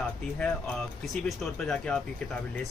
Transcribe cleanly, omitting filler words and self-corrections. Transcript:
आती है और किसी भी स्टोर पर जाके आप ये किताबें ले।